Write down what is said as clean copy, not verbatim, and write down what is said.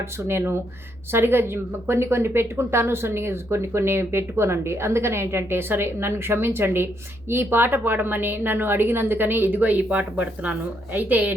నేను సరిగా కొన్ని కొన్ని పెట్టుకుంటాను, కొన్ని కొన్ని పెట్టుకోనండి. అందుకని ఏంటంటే సరే నన్ను క్షమించండి, ఈ పాట పాడమని నన్ను అడిగినందుకని ఇదిగో ఈ పాట పాడుతున్నాను. అయితే.